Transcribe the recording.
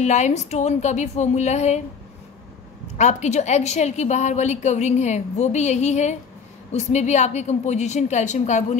Limestone का भी formula है। आपकी जो एग शेल की बाहर वाली कवरिंग है वो भी यही है, उसमें भी आपकी composition calcium carbonate.